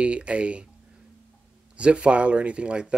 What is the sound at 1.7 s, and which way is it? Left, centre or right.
Speech, right.